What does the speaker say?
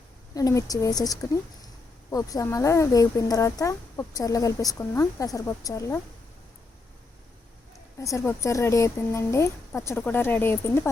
ఎండుమిర్చి వేసేసుకుని పోపు సామాన్లు వేగిపోయిన తర్వాత పప్పుచారులో కలిపేసుకుందాం. పెసరపప్పుచారులో పెసరపప్పుచారు రెడీ అయిపోయిందండి. పచ్చడి కూడా రెడీ అయిపోయింది.